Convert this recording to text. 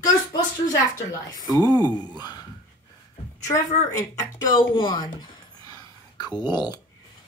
Ghostbusters Afterlife. Ooh. Trevor and Ecto 1. Cool.